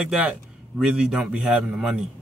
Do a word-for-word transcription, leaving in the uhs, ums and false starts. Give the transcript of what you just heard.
Like that really don't be having the money.